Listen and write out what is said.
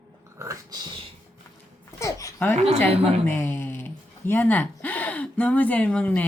그렇지. 아유, 잘 먹네. 이하나, 너무 잘 먹네.